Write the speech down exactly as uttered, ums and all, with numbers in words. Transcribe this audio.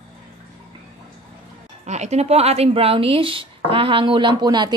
Ah, ito na po ang ating brownish. Hahango lang po natin.